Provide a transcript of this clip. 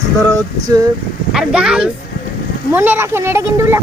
ধরা হচ্ছে। আর গাইস, মনে রাখেন, এটা কিন্তু।